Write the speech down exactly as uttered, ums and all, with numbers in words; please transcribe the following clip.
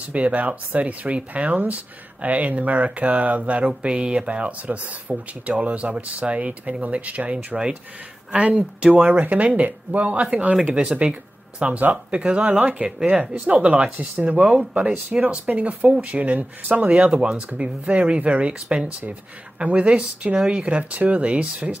This will be about thirty-three pounds. Uh, in America, that'll be about sort of forty dollars, I would say, depending on the exchange rate. And do I recommend it? Well, I think I'm gonna give this a big thumbs up because I like it. Yeah, it's not the lightest in the world, but it's you're not spending a fortune, and some of the other ones can be very, very expensive. And with this, you know, you could have two of these. It's